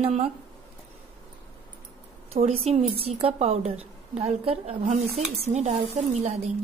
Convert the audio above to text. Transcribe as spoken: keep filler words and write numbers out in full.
नमक, थोड़ी सी मिर्ची का पाउडर डालकर अब हम इसे इसमें डालकर मिला देंगे।